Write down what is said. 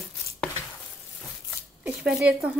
Ich werde jetzt noch